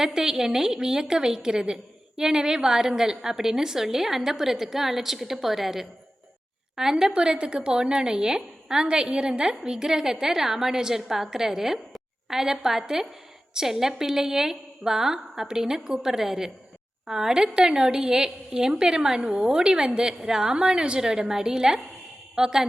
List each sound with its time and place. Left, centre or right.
0.0 s a woman's voice: centre